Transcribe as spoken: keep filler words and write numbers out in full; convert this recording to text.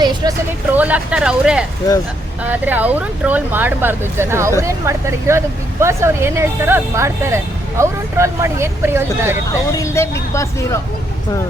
ಎಷ್ಟೋ ಸಲ ಟ್ರೋಲ್ ಆಗ್ತಾರೆ ಅವರೇ. ಆದ್ರೆ ಅವ್ರನ್ನ ಟ್ರೋಲ್ ಮಾಡಬಾರ್ದು ಜನ. ಅವ್ರೇನ್ ಮಾಡ್ತಾರೆ ಇರೋದು ಬಿಗ್ ಬಾಸ್ ಅವ್ರು ಏನ್ ಹೇಳ್ತಾರೋ ಅದ್ ಮಾಡ್ತಾರೆ. ಅವ್ರನ್ನ ಟ್ರೋಲ್ ಮಾಡಿ ಏನ್ ಪ್ರಯೋಜನ ಆಗುತ್ತೆ? ಅವ್ರಿಲ್ದೆ big boss hero.